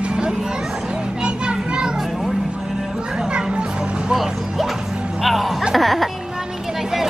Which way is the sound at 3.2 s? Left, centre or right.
Right.